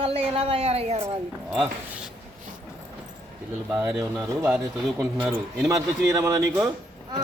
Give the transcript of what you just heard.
వల్ల ఎలా తయారయ్యారు వాళ్ళు. పిల్లలు బాగానే ఉన్నారు, బాగానే చదువుకుంటున్నారు. ఎన్ని మార్కులు వచ్చినాయి రమణ నీకు?